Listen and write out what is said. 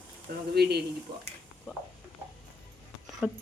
അപ്പോൾ നമുക്ക് വീഡിയോയിലേക്ക് പോവാം.